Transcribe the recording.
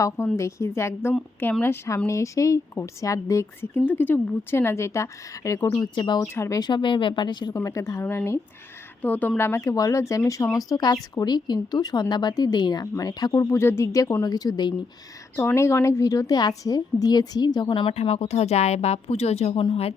তখন দেখি যে একদম ক্যামেরার সামনে এসেই করছে আর দেখছে, কিন্তু কিছু বুঝছে না যে এটা রেকর্ড হচ্ছে বা ও ছাড়বে, এসবের ব্যাপারে সেরকম একটা ধারণা নেই। তো তোমরা আমাকে বলো যে আমি সমস্ত কাজ করি কিন্তু সন্ধ্যাবাতি দেই না, মানে ঠাকুর পুজোর দিক দিয়ে কোনো কিছু দেইনি। তো অনেক অনেক ভিডিওতে আছে, দিয়েছি যখন আমার ঠামা কোথাও যায় বা পুজো যখন হয়।